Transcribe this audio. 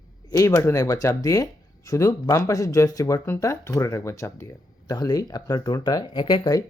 এই বাটনে একবার চাপ দিয়ে শুধু বাম পাশের জয়স্টিক বাটনটা ধরে রাখবেন চাপ দিয়ে, তাহলেই আপনার ড্রোনটা একা একাই।